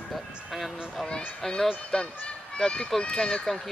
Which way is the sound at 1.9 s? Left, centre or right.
Centre.